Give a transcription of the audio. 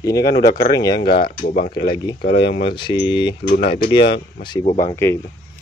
Ini kan udah kering ya, nggak bau bangkai lagi. Kalau yang masih lunak itu dia masih bau bangkai itu.